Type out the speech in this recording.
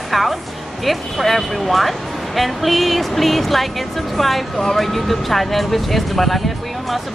Account, Gift for Everyone. And please, please like and subscribe to our YouTube channel, which is dumarami na po yung mga